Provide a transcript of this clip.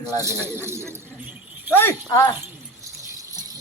ஏய். ஆ.